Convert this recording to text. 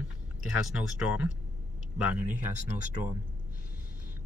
គេហៅ snowstorm បាទនេះគេហៅ snowstorm។